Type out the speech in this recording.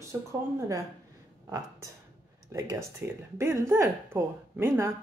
Så kommer det att läggas till bilder på mina.